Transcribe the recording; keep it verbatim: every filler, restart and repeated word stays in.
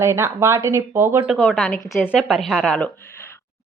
అయినా వాటిని పోగొట్టుకోవటానికి చేసే పరిహారాలు.